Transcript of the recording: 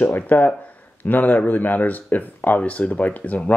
Shit like that. None of that really matters if obviously the bike isn't running.